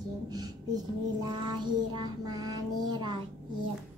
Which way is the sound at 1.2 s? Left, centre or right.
Centre.